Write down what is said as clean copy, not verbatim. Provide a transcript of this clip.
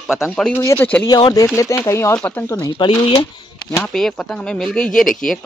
पतंग पड़ी हुई है। तो चलिए और देख लेते हैं कहीं और पतंग तो नहीं पड़ी हुई है। यहाँ पे एक पतंग हमें मिल गई, ये देखिए एक।